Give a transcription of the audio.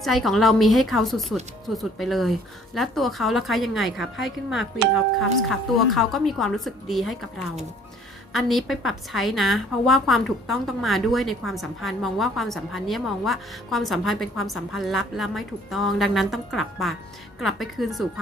ใจของเรามีให้เขาสุดๆ สุดๆ ไปเลย และตัวเขาล่ะคะยังไงคะไพ่ขึ้นมา Queen of Cups ค่ะ ตัวเขาก็มีความรู้สึกดีให้กับเรา อันนี้ไปปรับใช้นะ เพราะว่าความถูกต้องต้องมาด้วยในความสัมพันธ์ มองว่าความสัมพันธ์เนี้ยมองว่าความสัมพันธ์เป็นความสัมพันธ์ลับและไม่ถูกต้อง ดังนั้นต้องกลับไปคืนสู่ความ